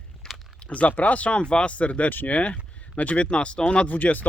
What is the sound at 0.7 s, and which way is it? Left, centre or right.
Speech, left.